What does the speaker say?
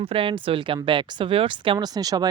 Friends, welcome back. So viewers, কেমন আছেন সবাই?